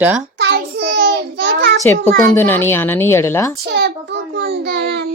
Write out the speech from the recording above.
చెప్పుకొందునని అనని ఎడల. చెప్పుకుంటున్నాను.